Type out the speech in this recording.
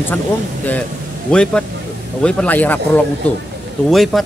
San um te wei pat la ïarap paralok uto. Te wei pat.